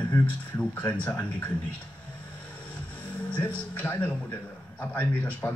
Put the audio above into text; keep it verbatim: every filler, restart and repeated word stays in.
Höchstfluggrenze angekündigt. Selbst kleinere Modelle ab einem Meter Spannweite.